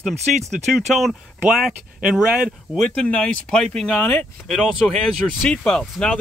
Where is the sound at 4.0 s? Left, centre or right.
Left.